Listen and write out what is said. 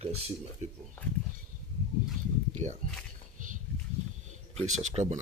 You can see, my people. Yeah. Please subscribe on.